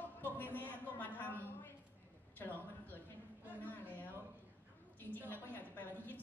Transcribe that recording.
พวกแม่ๆก็มาทำ ฉลองวันเกิดให้ล่วงหน้าแล้ว จริงๆแล้วก็อยากจะไปวันที่